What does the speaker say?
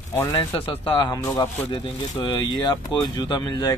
Online से सस्ता हम लोग आपको दे देंगे। तो ये आपको जूता मिल जाएगा।